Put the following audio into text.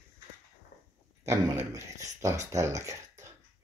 Tämmönen viritys taas tällä kertaa.